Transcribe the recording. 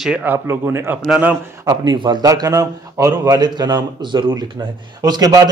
आप लोगों ने अपना नाम, अपनी वालदा का नाम और वालिद का नाम ज़रूर लिखना है। उसके बाद।